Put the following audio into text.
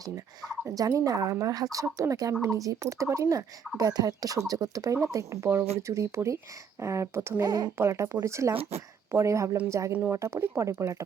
না। জানি না আমার হাত শক্ত নাকি আমি নিজেই পরতে পারি না, ব্যথা তো সহ্য করতে পারি না, তাই একটু বড় বড় চুড়ি পরি। আর প্রথমে আমি পলাটা পরেছিলাম, পরে ভাবলাম যে আগে নোয়াটা পরি পরে পলাটা।